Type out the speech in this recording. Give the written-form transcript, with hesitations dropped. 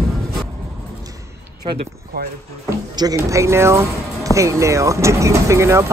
Tried the quieter. Drinking paint nail, drinking fingernail.